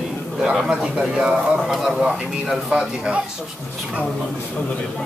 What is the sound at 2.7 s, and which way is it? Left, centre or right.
Speech, right.